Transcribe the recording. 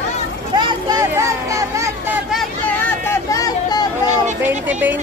20, 20, 20, 20, ate, 20, Oh, 20, 20.